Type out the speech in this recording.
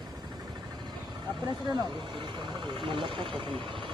ಅಪ್ಪನ ಹೆಸರೇನು? ಮಲ್ಲಪ್ಪ ಕೊಟ್ಟಣ.